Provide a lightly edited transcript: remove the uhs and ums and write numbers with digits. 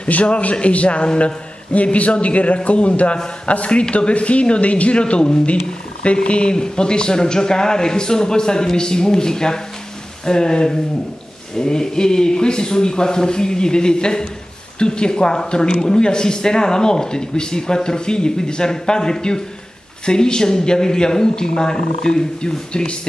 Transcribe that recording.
Georges e Jeanne, gli episodi che racconta, ha scritto perfino dei girotondi perché potessero giocare, che sono poi stati messi in musica. E questi sono i quattro figli, vedete? Tutti e quattro. Lui assisterà alla morte di questi quattro figli, quindi sarà il padre più felice di averli avuti, ma il più triste.